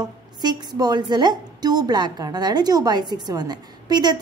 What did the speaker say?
6 ബോൾസിൽ 2 black ആണ്, അതാണ് 2/6 വന്നത്. അപ്പോൾ ഇത്.